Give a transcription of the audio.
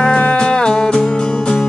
る。